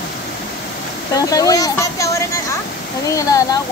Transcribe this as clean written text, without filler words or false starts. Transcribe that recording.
Pero está bien. Voy a hacer de ahora en ¿Ah? Está bien helada el agua.